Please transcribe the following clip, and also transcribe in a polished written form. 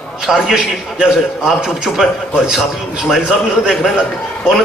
सारी जैसे आप चुप चुप है, भाई साहब इस्माइल साहब भी उसे देखने लग गए। उन्हें।